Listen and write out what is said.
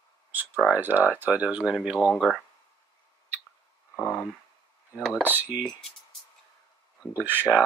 Surprised, I thought it was going to be longer. Yeah, let's see the shaft.